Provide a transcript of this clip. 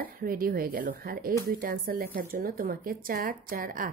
Ready হয়ে গেল। আর এই দুইটা আনসার লেখার জন্য তোমাকে 4 4 8।